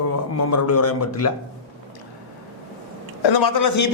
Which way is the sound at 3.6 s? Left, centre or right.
Left.